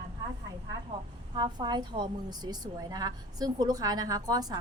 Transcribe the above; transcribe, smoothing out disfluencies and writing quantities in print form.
ผ้าไทยผ้าทอผ้าฝ้ายทอมือสวยๆนะคะ ซึ่งคุณลูกค้านะคะก็สา